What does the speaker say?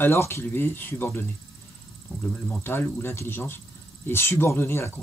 Alors qu'il lui est subordonné. Donc le mental ou l'intelligence est subordonné à la conscience.